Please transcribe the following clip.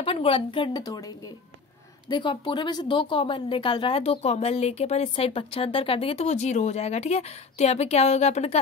अपन गुणनखंड तोड़ेंगे। देखो अब पूरे में से 2 कॉमन निकल रहा है, 2 कॉमन लेके अपन इस साइड पक्षांतर कर देंगे तो वो 0 हो जाएगा, ठीक है। तो यहाँ पे क्या होगा अपन का?